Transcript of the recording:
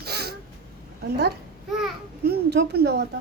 अंधार? झोपून जाऊ आता.